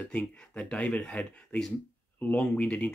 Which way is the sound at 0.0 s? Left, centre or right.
Left.